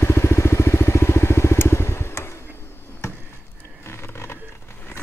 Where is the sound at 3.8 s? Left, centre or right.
Left.